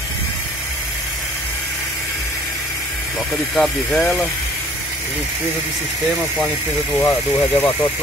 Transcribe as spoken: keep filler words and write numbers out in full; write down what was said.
Troca de cabo de vela, limpeza do sistema com a limpeza do, do reservatório.